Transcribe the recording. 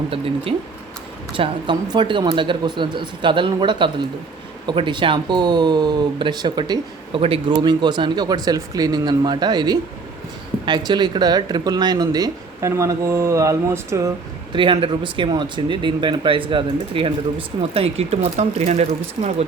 ఉంటుంది దీనికి. కంఫర్ట్గా మన దగ్గరకు వస్తుంది, అసలు కదలను కూడా కదలదు. ఒకటి షాంపూ బ్రష్ ఒకటి గ్రూమింగ్ కోసానికి, ఒకటి సెల్ఫ్ క్లీనింగ్ అనమాట. ఇది యాక్చువల్లీ ఇక్కడ 999 ఉంది, కానీ మనకు ఆల్మోస్ట్ 300 రూపీస్కి ఏమో వచ్చింది. దీనిపైన ప్రైస్ కాదండి, 300 రూపీస్కి మొత్తం ఈ కిట్ మొత్తం 300 రూపీస్కి మనకు.